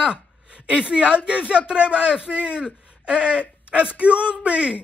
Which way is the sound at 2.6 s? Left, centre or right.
Right.